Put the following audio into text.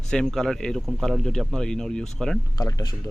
Same colour, এরকম colour যদি আপনারা ইনার ইউজ করেন কালারটা সুন্দর।